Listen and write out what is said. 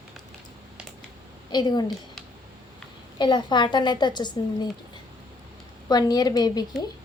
ఇదిగోండి, ఇలా ప్యాటర్న్ అయితే వచ్చేస్తుంది దీనికి 1 ఇయర్ బేబీకి.